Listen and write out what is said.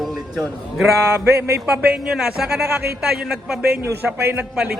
Lechon. Grabe, may pabenyo na. Saan ka nakakita yung nagpabenyo, siya pa yung nagpalit.